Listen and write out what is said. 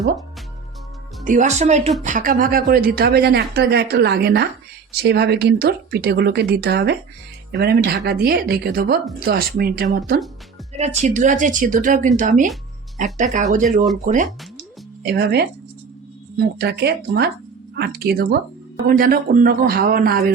দেওয়ার সময় একটু ফাঁকা ফাঁকা করে দিতে হবে, যেন একটা গায়ে একটা লাগে না, সেইভাবে কিন্তু পিঠেগুলোকে দিতে হবে। এবার আমি ঢাকা দিয়ে রেখে দেবো 10 মিনিটের মতন। একটা ছিদ্র আছে, ছিদ্রটাও কিন্তু আমি একটা কাগজে রোল করে এভাবে মুখটাকে তোমার আটকিয়ে দেবো, তখন যেন কোনো রকম হাওয়া না বেরোয়।